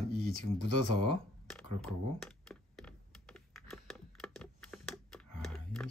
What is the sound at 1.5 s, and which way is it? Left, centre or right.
Computer keyboard, centre.